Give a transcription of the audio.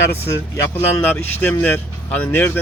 Yarısı, yapılanlar, işlemler, hani nerede.